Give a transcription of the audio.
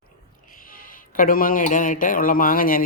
കടുമാങ്ങ ഇടാനായിട്ട് ഉള്ള മാങ്ങ ഞാൻ